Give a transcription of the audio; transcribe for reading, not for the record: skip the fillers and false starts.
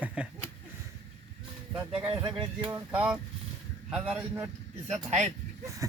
संध्याकाळी सगळे जेवण खाऊन हजाराची नोट खिशात आहेत.